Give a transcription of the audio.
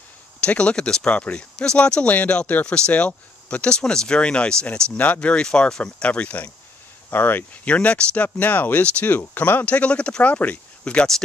Take a look at this property. There's lots of land out there for sale, but this one is very nice and it's not very far from everything. All right, your next step now is to come out and take a look at the property. We've got